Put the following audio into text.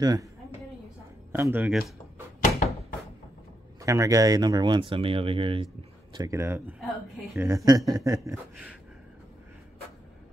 Doing? I'm good, and yourself? I'm doing good. Camera guy number one sent me over here. Check it out. Oh, okay. Yeah.